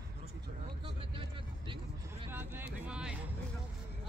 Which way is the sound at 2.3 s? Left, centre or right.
Centre.